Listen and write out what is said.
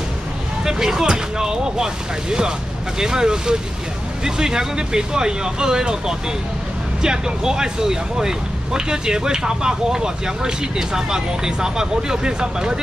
这白带鱼哦，我花一盖少啊，大家莫啰嗦真正。你水听讲这白带鱼哦，二个路大块，正中箍爱烧盐我嘿，我少一个买300块好无？一人买4块300，5块300块，6片300块。